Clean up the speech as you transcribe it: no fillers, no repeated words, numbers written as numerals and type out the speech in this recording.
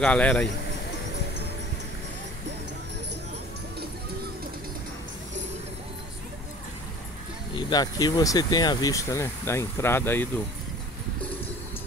Galera aí. E daqui você tem a vista, né, da entrada aí do